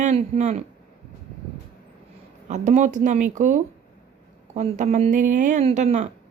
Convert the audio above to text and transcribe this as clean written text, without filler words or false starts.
అంటున్నాను. అర్థమవుతుందా మీకు? కొంతమందినే అంటున్నా.